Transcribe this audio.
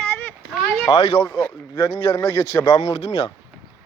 Hayır, o benim yerime geçiyor. Ben vurdum ya.